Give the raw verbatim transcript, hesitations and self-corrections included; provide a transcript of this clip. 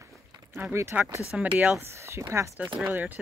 Uh, we talked to somebody else. She passed us earlier today.